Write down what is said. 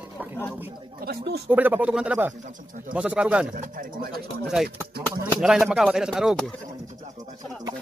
Bastos. Oh, balita, papauto ko ng talaba. Mausa sa karugan. Masay. Ngarain lang makawat, ay sa arog.